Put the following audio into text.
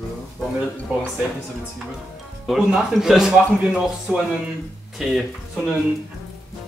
Brauchen safe nicht so viel Zwiebeln. Und nach dem Burger machen wir noch so einen Tee. So einen.